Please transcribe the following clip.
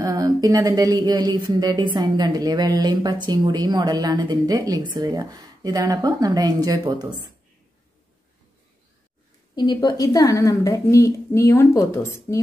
പിന്നെ അതിന്റെ ലീഫിന്റെ ഡിസൈൻ കണ്ടില്ലേ, വെള്ളയും പച്ചയും കൂടി ഈ മോഡലിലാണ് ഇതിന്റെ ലീവ്സ് വരിക. ഇതാണ് അപ്പോൾ നമ്മുടെ എൻജോയ് പോത്തോസ്. ഇനിയിപ്പോൾ ഇതാണ് നമ്മുടെ നിയോൺ പോത്തോസ്.